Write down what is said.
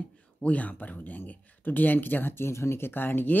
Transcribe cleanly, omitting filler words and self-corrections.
वो यहाँ पर हो जाएंगे। तो डिजाइन की जगह चेंज होने के कारण ये।